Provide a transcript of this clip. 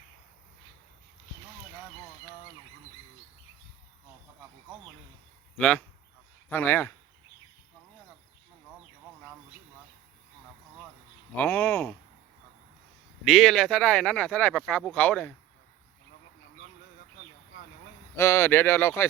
นั่นไม่ได้เพราะถ้าลงทุนคือ ต่อประกาศภูเขามาเลย เหรอ ทางไหนอ่ะ ตรงเนี้ยครับมันล้อมันจะว่องน้ำรู้สึกว่าว่องน้ำข้างนอกเลย อ๋อ ดีเลยถ้าได้นั้นน่ะถ้าได้ประปาภูเขาเนี่ย สำหรับน้ำล้นเลยครับถ้าเหลียงป้าเหลียงเลย เออเดี๋ยวเราค่อย